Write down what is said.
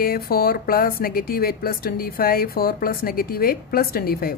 4 plus negative 8 plus 25, 4 plus negative 8 plus 25.